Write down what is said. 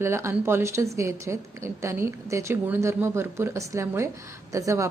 आपल्याला अनपॉलिश्डच घ्यायचे आहेत, त्यांनी त्याचे गुणधर्म भरपूर असल्यामुळे त्याचा वापर.